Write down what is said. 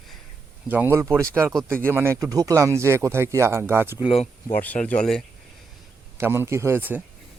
জঙ্গল পরিষ্কার করতে গিয়ে মানে একটু ঢুকলাম যে কোথায় কি গাছগুলো বর্ষার জলে কেমন কি হয়েছে।